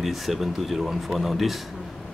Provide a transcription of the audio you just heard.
This 72014. Now this.